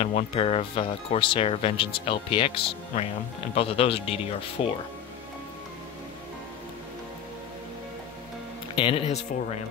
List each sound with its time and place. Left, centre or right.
0.0 s speech: left
8.7 s speech: left